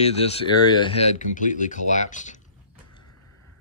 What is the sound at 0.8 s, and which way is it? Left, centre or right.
Speech, left.